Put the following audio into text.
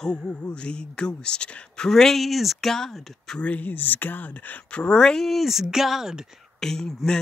Holy Ghost. Praise God, praise God, praise God. Amen.